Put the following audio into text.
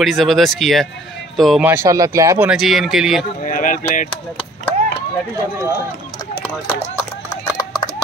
बड़ी ज़बरदस्त की है, तो माशाल्लाह क्लैप होना चाहिए इनके लिए। Well played.